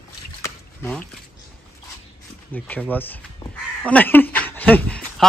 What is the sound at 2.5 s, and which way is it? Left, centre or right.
Speech, centre.